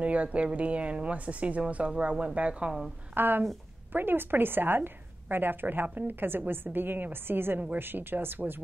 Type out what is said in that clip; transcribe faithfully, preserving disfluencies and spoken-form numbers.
New York Liberty, and once the season was over, I went back home. Um, Brittney was pretty sad right after it happened because it was the beginning of a season where she just was.